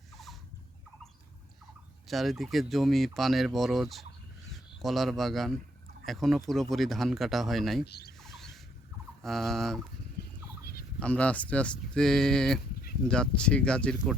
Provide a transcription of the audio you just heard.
চারিদিকে জমি, পানের বরজ, কলার বাগান। এখনও পুরোপুরি ধান কাটা হয় নাই। আমরা আস্তে আস্তে যাচ্ছি গাজীরকোট।